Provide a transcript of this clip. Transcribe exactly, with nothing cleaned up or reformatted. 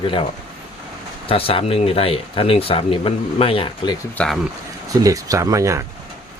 อยู่แล้ว ถ้าสามหนึ่งนี่ได้ ถ้าหนึ่งสามนี่มันมายากเลขสิบสามสิเลขสิบสามมายาก